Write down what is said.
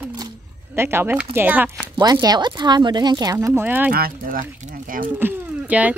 Tới cậu bé vậy thôi. Muội ăn kẹo ít thôi, muội đừng ăn kẹo nữa muội ơi. Thôi, được rồi, đừng ăn kẹo. Chơi.